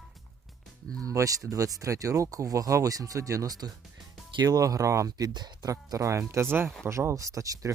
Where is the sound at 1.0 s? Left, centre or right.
Right.